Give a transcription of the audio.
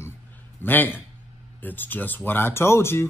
Man, it's just what I told you.